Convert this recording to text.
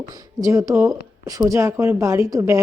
যেহেতু সোজা একবারে বাড়ি, তো ব্যাগ।